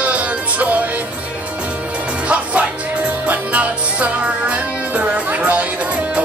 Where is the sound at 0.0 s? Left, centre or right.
Right.